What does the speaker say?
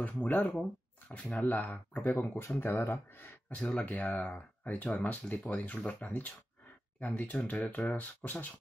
Es muy largo. Al final la propia concursante Adara ha sido la que ha dicho además el tipo de insultos que le han dicho. Le han dicho, entre otras cosas,